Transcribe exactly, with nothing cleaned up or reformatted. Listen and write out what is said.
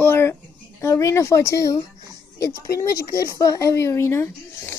Arena four two. It's pretty much good for every arena.